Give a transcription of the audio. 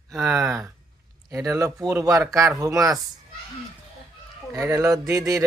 হ্যাঁ, এটা হলো পূর্বার কার্পু মাছ, এটা হলো দিদির।